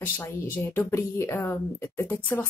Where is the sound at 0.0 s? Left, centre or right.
Left.